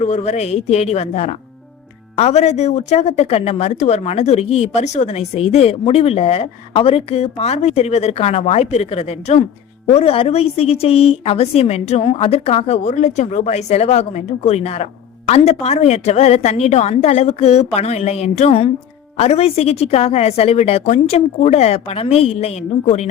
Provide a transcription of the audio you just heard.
ஒருவரை தேடி வந்தாராம். அவரது உற்சாகத்தை கண்ட மருத்துவர் மனதுருகி பரிசோதனை செய்து முடிவுல அவருக்கு பார்வை தெரிவதற்கான வாய்ப்பு இருக்கிறது என்றும் ஒரு அறுவை சிகிச்சை அவசியம் என்றும் அதற்காக 1,00,000 ரூபாய் செலவாகும் என்றும் கூறினாராம். அந்த பார்வையற்றவர் தன்னிடம் அந்த அளவுக்கு பணம் இல்லை என்றும் அறுவை சிகிச்சைக்காக செலவிட கொஞ்சம் கூட பணமே இல்லை என்றும் கூறினார்.